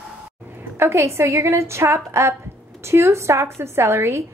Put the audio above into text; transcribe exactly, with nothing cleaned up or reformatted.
Okay, so you're gonna chop up two stalks of celery.